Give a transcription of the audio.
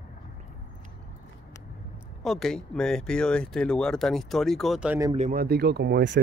Ok, me despido de este lugar tan histórico, tan emblemático como es el